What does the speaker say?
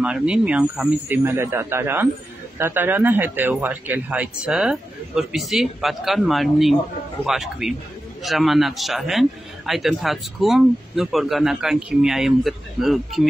Մարմնին միանգամից դիմել է դատարան։ Դատարանը հետ է ուղարկել հայցը, որպեսզի պատկան մարմնին ուղարկվի։ Ժամանակ շահեն, այդ ընթացքում նուրբ օրգանական քիմիայում։